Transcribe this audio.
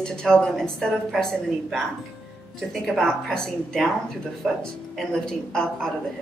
To tell them instead of pressing the knee back, to think about pressing down through the foot and lifting up out of the hip.